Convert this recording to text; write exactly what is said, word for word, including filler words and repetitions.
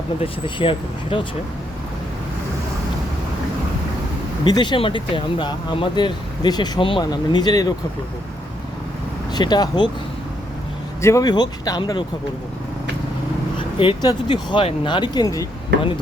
আপনাদের সাথে শেয়ার করি। সেটা হচ্ছে, বিদেশের মাটিতে আমরা আমাদের দেশের সম্মান আমরা নিজেরাই রক্ষা করব। সেটা হোক যেভাবেই হোক, সেটা আমরা রক্ষা করব। এটা যদি হয় নারী কেন্দ্রিক, মানে।